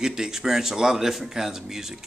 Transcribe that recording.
Get to experience a lot of different kinds of music.